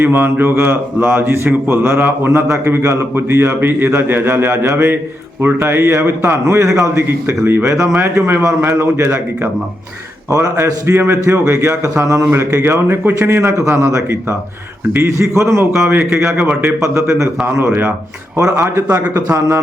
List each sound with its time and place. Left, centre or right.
0.0 s speech: right
10.2 s a man's voice: right
10.8 s a man's voice: right
12.6 s speech: right
18.3 s a man's voice: right